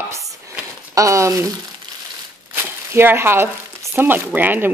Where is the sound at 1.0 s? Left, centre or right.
Right.